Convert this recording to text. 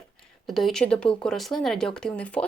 Додаючи до пилку рослин радіоактивний фосфор,